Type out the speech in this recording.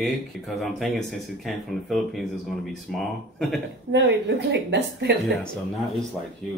Because I'm thinking since it came from the Philippines, it's going to be small. No, it looks like duster. Yeah, so now it's like huge.